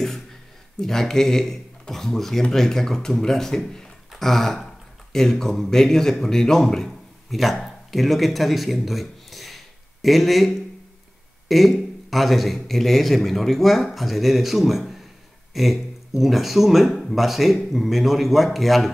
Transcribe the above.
Mira que, como siempre, hay que acostumbrarse a el convenio de poner nombre. Mirad, ¿qué es lo que está diciendo? Es L, E, A, D, D. L es de menor o igual, A, D, D de suma. Es una suma, va a ser menor o igual que algo.